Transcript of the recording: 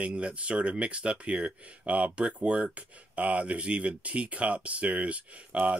That's sort of mixed up here. Brickwork, there's even teacups, there's